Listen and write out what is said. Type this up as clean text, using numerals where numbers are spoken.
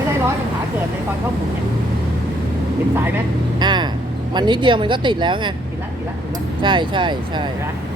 ไม่ได้ร้อยปัญหาเกิดเลยตอนเข้าหมุนเนี่ย เห็นสายไหม มันนิดเดียวมันก็ติดแล้วไง ติดละติดละติดละ ใช่ใช่ใช่ เห็นไหม